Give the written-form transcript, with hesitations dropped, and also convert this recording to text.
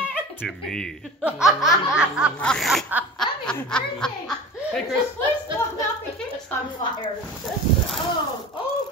To me. Happy birthday! Hey, Chris. Please blow out the cake's on fire. Oh.